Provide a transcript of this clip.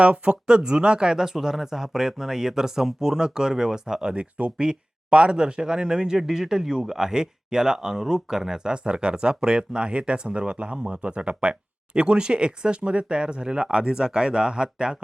फक्त जुना कायदा सुधारण्याचा हा प्रयत्न नाहीये, तर संपूर्ण कर व्यवस्था अधिक सोपी, पारदर्शक आणि नवीन जे डिजिटल युग आहे याला अनुरूप करण्याचा सरकारचा प्रयत्न आहे. त्या संदर्भातला हा महत्त्वाचा टप्पा आहे. 1961 मध्ये तयार झालेला आधीचा कायदा हा त्या